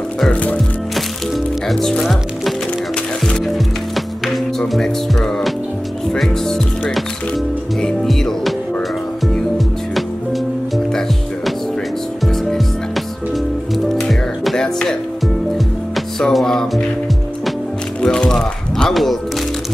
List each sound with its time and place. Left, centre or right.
0.3 s music: centre
1.7 s speech: centre
3.3 s music: centre
10.9 s music: centre
16.2 s music: centre
18.0 s music: centre